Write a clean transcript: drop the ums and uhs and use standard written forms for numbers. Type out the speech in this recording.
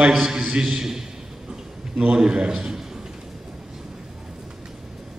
Que existe no universo.